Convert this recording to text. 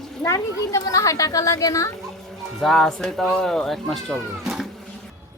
নারকেল কিনতে মনে হয় টাকা লাগে না। যা আছে তাও এক মাস চলবে।